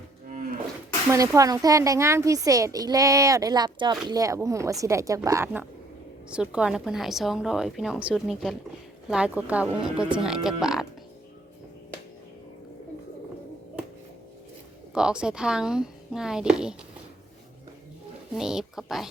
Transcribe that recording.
เมื่อในพ่อน้องแท่นได้งานพิเศษอีกแล้วได้รับจอบอีกแล้วบ่ฮู้ว่าสิได้จักบาทเนาะ สุดก่อนนะเพิ่นให้200พี่น้องสุดนี้ก็หลายกว่าเก่าบ่ฮู้เพิ่นสิให้จักบาท กรอกใส่ถังง่ายดี หนีบเข้าไป